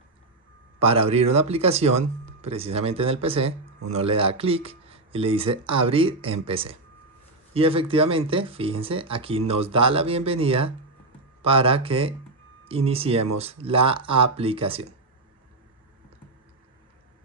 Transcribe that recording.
Para abrir una aplicación, precisamente en el PC, uno le da clic y le dice abrir en PC. Y efectivamente, fíjense, aquí nos da la bienvenida para que iniciemos la aplicación.